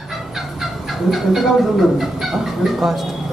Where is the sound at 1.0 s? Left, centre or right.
Centre.